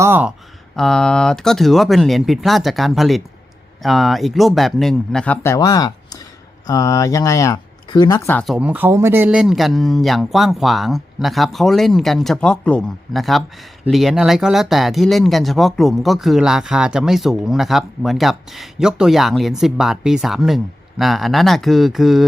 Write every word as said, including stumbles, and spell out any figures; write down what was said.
ก็เอ่อก็ถือว่าเป็นเหรียญผิดพลาดจากการผลิต อ่าอีกรูปแบบหนึ่งนะครับ แต่ว่า เอ่อยังไงอ่ะคือนักสะสมเขาไม่ได้เล่นกันอย่างกว้างขวางนะครับเขาเล่นกันเฉพาะกลุ่มนะครับ เหรียญอะไรก็แล้วแต่ที่เล่นกันเฉพาะกลุ่มก็คือราคาจะไม่สูงนะครับ เหมือนกับยกตัวอย่างเหรียญสิบ บาทปี สามสิบเอ็ดนะอันนั้นนะคือคือ